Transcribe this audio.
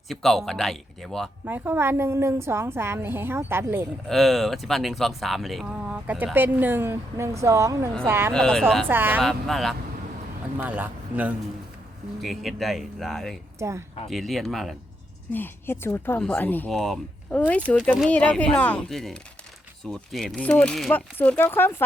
19ก็ได้เข้าใจบ่ หมายความว่า1123นี่ให้เฮาตัดเลน เออมันสิมา1 2 3เลย อ๋อก็จะเป็น1 1 2 1 3แล้วก็2 3 แต่ว่ามาหลัก มันมาหลักหนึ่งเจเฮ็ดได้หลาย จ้ะ เจเลียนมาแล้ว นี่เฮ็ดสูตรพร้อมบ่อันนี้ สูตรพร้อม เอ้ยสูตรก็มีแล้วพี่น้อง สูตรที่นี่สูตรเจมี สูตรบ่สูตรกับความ